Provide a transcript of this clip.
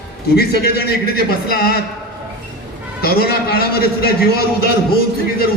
तुम्ही सगळेजण इकडे जे बसला आहात, करोना काळामध्ये सुद्धा जीवावर उदार होऊन तुम्ही जर.